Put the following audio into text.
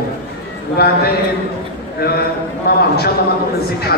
وبعتقد ما بعرف، ان شاء الله ما أكون نسيت حدا.